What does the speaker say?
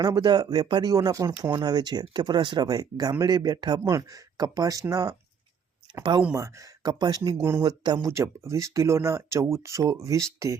ઘણા બધા વેપારીઓના પણ ફોન આવે છે કે પરાશરાભાઈ, ગામડે બેઠા પણ કપાસના ભાવમાં કપાસની ગુણવત્તા મુજબ 20 કિલોના 1420થી.